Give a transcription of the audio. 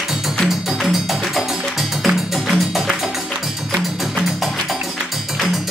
(no speech)